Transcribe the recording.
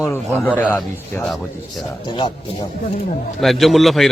15 টাকা, 20 টাকা, 25 টাকা। ন্যায্য মূল্য পাই।